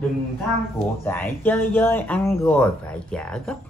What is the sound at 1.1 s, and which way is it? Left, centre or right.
A woman's voice, centre.